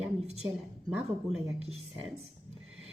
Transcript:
W ciele ma w ogóle jakiś sens?